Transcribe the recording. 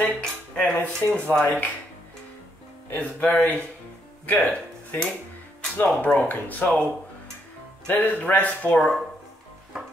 And it seems like it's very good. See, it's not broken. So let it rest for